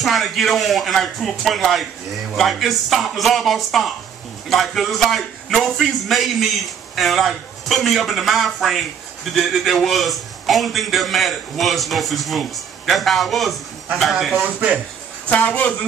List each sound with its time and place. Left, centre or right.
0.0 s a man's voice: centre
14.3 s a man's voice: centre
15.2 s a woman's voice: left